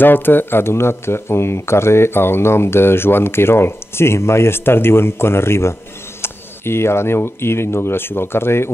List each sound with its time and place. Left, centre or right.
0.0 s speech: left